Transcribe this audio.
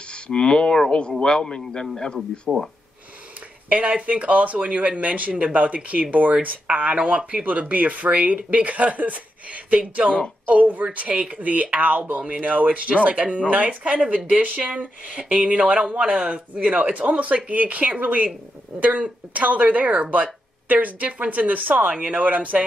more overwhelming than ever before. And I think also when you had mentioned about the keyboards, I don't want people to be afraid because they don't overtake the album, you know. It's just like a nice kind of addition. And, you know, I don't want to, you know, it's almost like you can't really tell they're there, but there's difference in the song, you know what I'm saying?